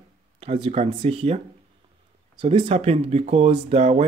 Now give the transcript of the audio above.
as you can see here. So this happened because the